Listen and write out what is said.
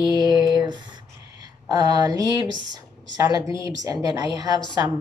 Leaves, salad leaves, and then I have some